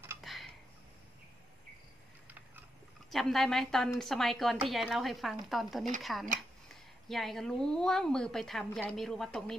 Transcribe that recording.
จำได้ไหมตอนสมัยก่อนที่ยายเล่าให้ฟังตอนตัวนี้ขาดนะ ยายก็ล้วงมือไปทำยายไม่รู้ว่าตรงนี้